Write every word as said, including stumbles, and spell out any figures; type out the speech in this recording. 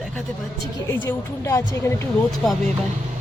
দেখাতে পাচ্ছি কি, এই যে উঠোনটা আছে, এখানে একটু রোদ পাবে এবার।